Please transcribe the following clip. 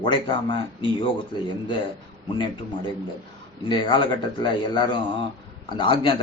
உடைக்காம நீ யோகத்தில் எந்த முன்னேற்றமும் அடைய முடியாது. இன்றைய காலகட்டத்தில் எல்லாரும் அந்த ஆக்ஞா.